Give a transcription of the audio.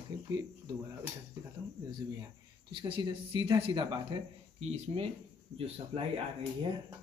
फिर दोबारा इधर से दिखाता हूँ, इधर से भी है। तो इसका सीधा सीधा सीधा बात है कि इसमें जो सप्लाई आ रही है।